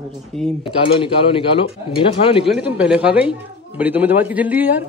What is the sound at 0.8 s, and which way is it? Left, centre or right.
Speech, left.